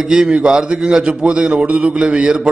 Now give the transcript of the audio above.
మీకు ఆర్థికంగా చెప్పుకోదగిన ఒడిదుడుకులేవి ఏర్పడ.